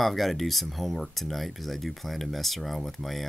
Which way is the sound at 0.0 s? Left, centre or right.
Centre.